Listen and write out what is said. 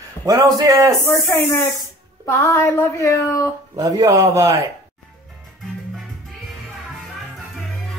Buenos dias. We're Trainwrecks. Bye. Love you. Love you all. Bye.